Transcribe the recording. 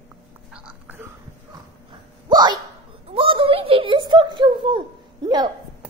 Why? Waluigi just took too long. No.